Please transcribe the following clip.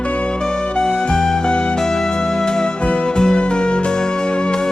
(no speech)